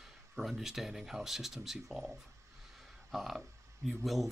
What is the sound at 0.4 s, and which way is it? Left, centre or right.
Speech, centre.